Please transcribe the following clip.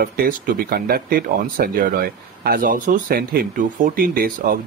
Tests to be conducted on Sanjoy Roy, has also sent him to 14 days of